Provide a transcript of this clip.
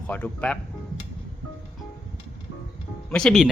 ขอดูแป๊บ ไม่ใช่ Beat.